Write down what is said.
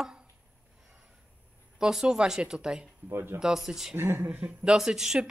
Posuwa się tutaj. Bodzio. Dosyć szybko.